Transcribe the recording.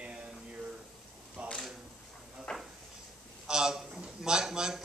And your father and husband? My